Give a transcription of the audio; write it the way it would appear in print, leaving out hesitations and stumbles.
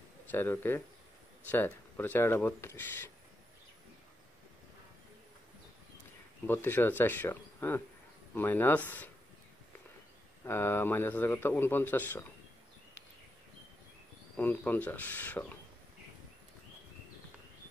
4 ওকে 4, পরে 4টা 32, 32,400। হ্যাঁ, মাইনাস আছে কত? 4900, 4900।